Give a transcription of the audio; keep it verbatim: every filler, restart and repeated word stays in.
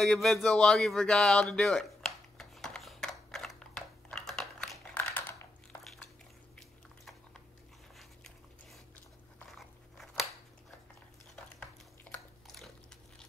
It's been so long you forgot how to do it.